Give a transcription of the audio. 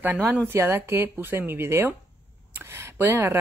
No anunciada que puse en mi video. Pueden agarrar.